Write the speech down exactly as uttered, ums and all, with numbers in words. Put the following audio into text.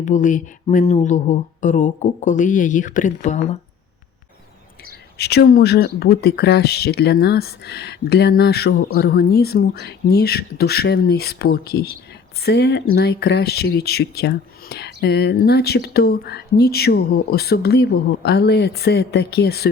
Були минулого року, коли я їх придбала. Що може бути краще для нас, для нашого організму, ніж душевний спокій? Це найкраще відчуття. Е, начебто нічого особливого, але це таке собі.